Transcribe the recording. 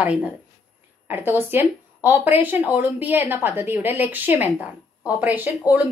പറയുന്നത്. അടുത്ത question, operation Olympia എന്ന പദ്ധതിയുടെ ലക്ഷ്യം എന്താണ്? ഓപ്പറേഷൻ